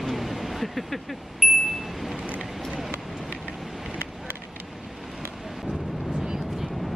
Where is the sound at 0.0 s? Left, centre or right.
Centre.